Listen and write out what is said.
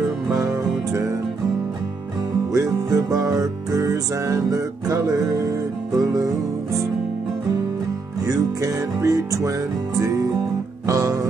Mountain with the barkers and the colored balloons. You can't be 20 on.